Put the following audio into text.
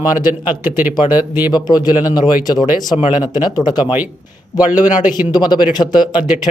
രാമാനുജൻ അക്കിത്തിരിപ്പാട് ദീപപ്രോജ്വലനം നിർവഹിച്ചതോടെ സമ്മേളനത്തിന് തുടക്കമായി. വള്ളുവനാട് ഹിന്ദുമത പരിഷത്ത് അധ്യക്ഷൻ.